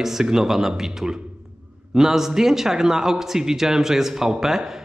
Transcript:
Sygnowana Bitul. Na zdjęciach na aukcji widziałem, że jest VP.